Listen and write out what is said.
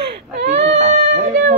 Lagi mutar.